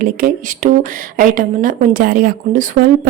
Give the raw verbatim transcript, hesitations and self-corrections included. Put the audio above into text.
ಇಷ್ಟು ಐಟಮನ್ನು ಒಂದು ಜಾರಿಗೆ ಹಾಕ್ಕೊಂಡು ಸ್ವಲ್ಪ.